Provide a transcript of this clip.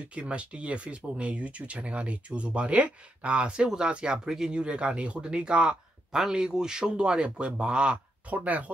UK Match ရဲ့ Facebook နဲ့ YouTube Channel ကနေကြိုဆိုပါတယ်။ဒါစိတ်ဝင်စားစရာ breaking news တွေကနေဟိုတနေ့ကဘန်လီကိုရှုံးသွားတဲ့ပွဲမှာ Tottenham